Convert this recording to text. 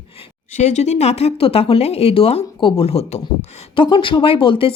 সে যদি না থাকতো তাহলে এই দোয়া কবুল হতো। তখন সবাই বলতে